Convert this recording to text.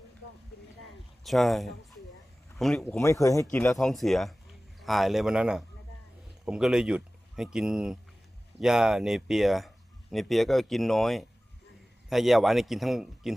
ก็กินไม่ได้ ใช่ ท้องเสีย ผมไม่เคยให้กินแล้วท้องเสีย หายเลยวันนั้นอ่ะ ไม่ได้ ผมก็เลยหยุดให้กินหญ้าเนเปีย เนเปียก็กินน้อย ถ้าหญ้าหวานเนี่ยกินทั้งกิน